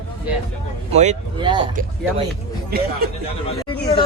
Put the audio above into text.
Mohit. Yeah. Yummy.